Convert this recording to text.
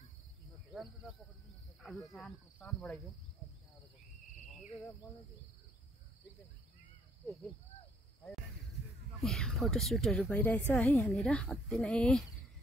फोटोसुटहरू भइरहेछ है यहाँनिर अति नै।